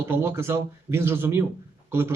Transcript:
Павло казав, він зрозумів, коли.